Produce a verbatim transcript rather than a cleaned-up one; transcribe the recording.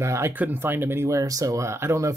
Uh, I couldn't find them anywhere, so uh, I don't know if